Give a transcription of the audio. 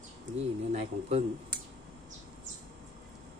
นี่เนื้อในของผึ้ง